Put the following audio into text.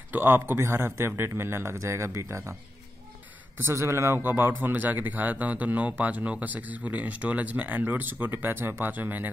तो आपको भी हर हफ्ते अपडेट मिलने लग जाएगा बीटा का। तो सबसे पहले मैं आपको अबाउट फोन में जाके दिखा देता हूँ। तो 959 का सक्सेसफुली इंस्टॉल है, जिसमें Android security patch में 5वें महीने।